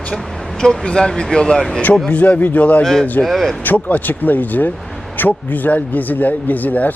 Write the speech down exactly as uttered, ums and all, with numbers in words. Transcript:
Için çok güzel videolar geliyor. Çok güzel videolar Evet, gelecek. evet. Çok açıklayıcı, çok güzel geziler, geziler.